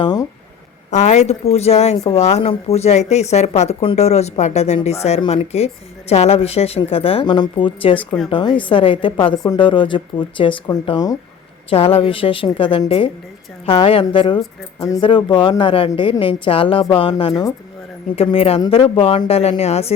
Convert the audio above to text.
ఆయుధ పూజ ఇంకా వాహనం పూజ అయితే ఈసారి 11వ రోజు పడ్డదండి. ఈసారి మనకి చాలా విశేషం కదా, మనం పూజ చేసుకుంటాం. ఈసారి అయితే 11వ రోజు పూజ చేసుకుంటాం. చాలా విశేషం కదండి. హాయ్ అందరూ బాగున్నారా అండి? నేను చాలా బాగున్నాను. ఇంకా మీరు అందరూ బాగుండాలని.